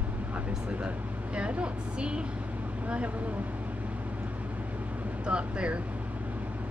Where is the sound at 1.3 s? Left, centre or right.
Right.